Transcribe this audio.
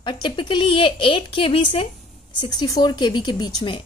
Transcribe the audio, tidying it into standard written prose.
और टिपिकली ये 8 KB से 64 KB के बीच में।